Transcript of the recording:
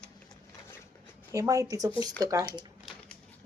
हे माहितीचं पुस्तक आहे.